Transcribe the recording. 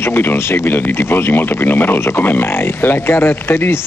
Subito un seguito di tifosi molto più numeroso, come mai? La caratteristica